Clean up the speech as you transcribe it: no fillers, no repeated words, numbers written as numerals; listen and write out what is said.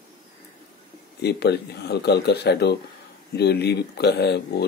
ये पर हल्का हल्का शैडो जो लीव का है वो।